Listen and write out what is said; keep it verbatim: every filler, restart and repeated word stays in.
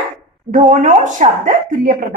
दोनों शब्द तुल्य।